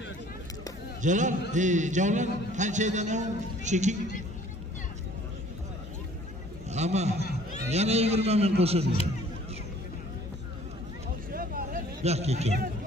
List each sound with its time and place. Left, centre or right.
1.0 s a man's voice: right
6.7 s a man's voice: right
11.3 s a sound: right